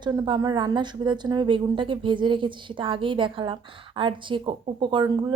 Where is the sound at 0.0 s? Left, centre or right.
Centre.